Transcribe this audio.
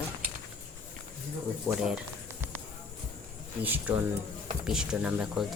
উপরের পিস্টন আমরা খুলতে।